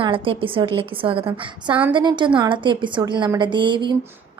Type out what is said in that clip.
നാളത്തെ എപ്പിസോഡിലേക്ക് സ്വാഗതം. സാന്ത്വനം 2 നാളത്തെ എപ്പിസോഡിൽ നമ്മുടെ ദേവിയും